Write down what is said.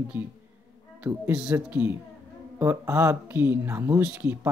की तो इज़्ज़त की और आपकी नामूस की।